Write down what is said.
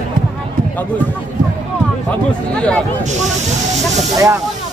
Bagus. Bagus. Iya. Sayang.